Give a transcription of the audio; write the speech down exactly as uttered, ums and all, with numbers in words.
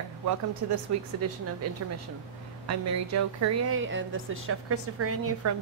Welcome to this week's edition of Intermission. I'm Mary Jo Courrier, and this is Chef Christopher Ennew from